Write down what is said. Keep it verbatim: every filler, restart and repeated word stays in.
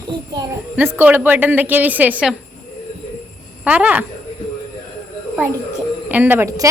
ഇന്ന് സ്കൂളിൽ പോയിട്ട് എന്തൊക്കെയാ വിശേഷം പറ. പഠിച്ചു. എന്താ പഠിച്ചേ?